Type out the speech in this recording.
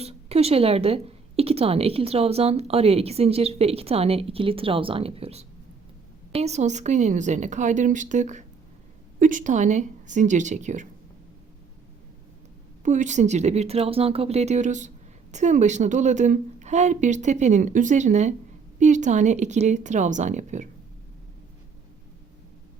Köşelerde 2 tane ikili trabzan, araya 2 zincir ve 2 tane ikili trabzan yapıyoruz. En son sık iğnenin üzerine kaydırmıştık. 3 tane zincir çekiyorum. Bu 3 zincirde bir trabzan kabul ediyoruz. Tığın başına doladım. Her bir tepenin üzerine bir tane ikili trabzan yapıyorum.